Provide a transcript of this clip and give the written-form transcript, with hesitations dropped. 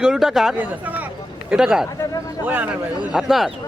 গরুটা কার? এটা কার? আপনার?